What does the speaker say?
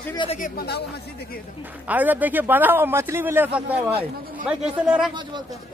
देखिए बंधा हुआ मछली देखिए। इधर देखिए बंधा हुआ मछली भी ले सकता है भाई। भाई कैसे ले रहा है?